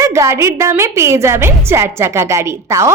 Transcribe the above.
গাড়ির দামে পেয়ে যাবেন চার চাকা গাড়ি, তাও।